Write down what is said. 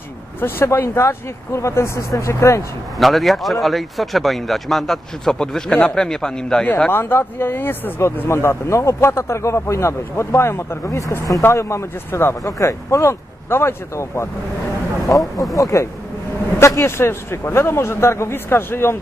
Coś trzeba im dać, niech kurwa ten system się kręci. No ale jak trzeba, ale i co trzeba im dać? Mandat czy co? Podwyżkę Nie. na premię pan im daje, Nie, tak? mandat, ja nie jestem zgodny z mandatem. No opłata targowa powinna być, bo dbają o targowisko, sprzątają, mamy gdzie sprzedawać. Okej, w porządku, dawajcie tę opłatę. Okej. Taki jeszcze jest przykład. Wiadomo, że targowiska żyją.